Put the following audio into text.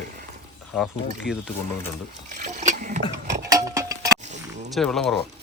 Half cook ചെയ്തിട്ട് കൊണ്ടുവന്നിട്ടുണ്ട്. വെള്ളം കുറവാണ്.